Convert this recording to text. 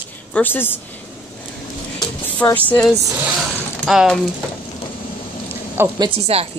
Versus, oh, Mitsuzaki.